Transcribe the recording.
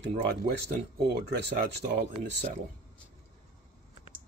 You can ride Western or dressage style in the saddle.